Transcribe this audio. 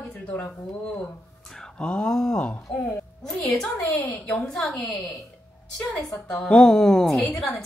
들더라고. 아. 우리 예전에 영상에 출연했었던 제이드라는.